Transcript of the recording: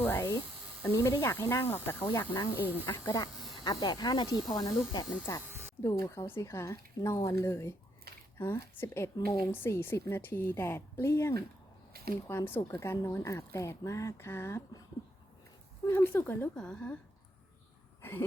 วยวันนี้ไม่ได้อยากให้นั่งหรอกแต่เขาอยากนั่งเองอะก็ได้อาบแดด5 นาทีพอนะลูกแดดมันจัด ดูเขาสิคะ นอนเลย ฮะ11โมง40นาทีแดดเปรี้ยง มีความสุขกับการนอนอาบแดดมากครับ มีความสุขกับลูกเหรอฮะ?